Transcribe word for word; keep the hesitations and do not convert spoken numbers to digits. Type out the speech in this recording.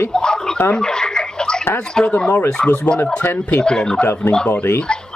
Um, as Brother Morris was one of ten people on the governing body,